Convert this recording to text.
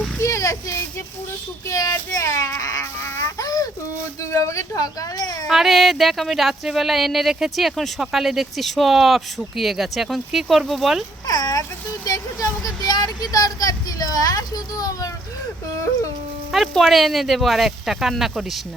শুকিয়ে গেছে, এই যে পুরো শুকিয়ে গেছে। তুমি আমাকে ঠকালে। আরে দেখ, আমি রাত্রেবেলা এনে রেখেছি, এখন সকালে দেখছি সব শুকিয়ে গেছে। এখন কি করব বল? হ্যাঁ, তা তুমি দেখেছো, আমাকে দেওয়ার কি দরকার ছিল? হ্যাঁ, শুধু আমার। আরে পরে এনে দেবো আর একটা, কান্না করিস না।